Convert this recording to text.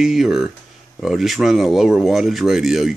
or just running a lower wattage radio.